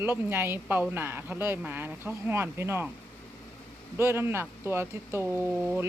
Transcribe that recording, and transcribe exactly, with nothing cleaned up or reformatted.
ลมใหญ่เป่าหนาเขาเลยหมานะเขาฮ้อนพี่น้อง ด้วยน้ำหนักตัวที่โต